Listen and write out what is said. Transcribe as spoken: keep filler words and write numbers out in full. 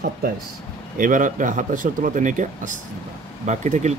সাতাইছ। এইবাৰ সাতাইছৰ তলত এনেকৈ আঁচিবা। বাকী থাকিল।